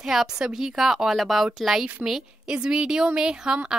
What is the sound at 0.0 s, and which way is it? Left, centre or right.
A woman's voice, centre.